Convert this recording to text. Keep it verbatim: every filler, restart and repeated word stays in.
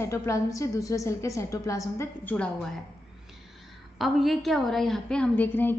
Cytoplasm से दूसरे cell के साइटोप्लाज्म तक जुड़ा हुआ है। अब ये क्या हो रहा है, यहाँ पे हम देख रहे हैं।